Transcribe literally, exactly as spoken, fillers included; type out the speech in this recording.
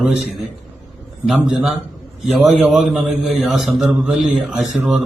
ಭರವಸೆ ಇದೆ. ನಮ್ಮ ಜನ ಯಾವಾಗ ಯಾವಾಗ ನನಗೆ ಯಾವ ಸಂದರ್ಭದಲ್ಲಿ ಆಶೀರ್ವಾದ.